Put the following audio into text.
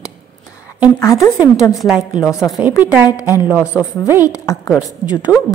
And other symptoms like loss of appetite and loss of weight occurs due to